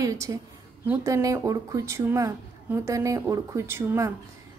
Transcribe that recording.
છે, હું તને ઓળખું છું માં, હું તને ઓળખું છું માં.